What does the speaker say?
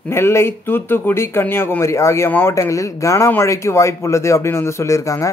நெல்லை, தூத்துக்குடி, கன்னியாகுமரி ஆகிய மாவட்டங்களில் கனமழைக்கு வாய்ப்புள்ளது அப்படின்னு வந்து சொல்லியிருக்காங்க.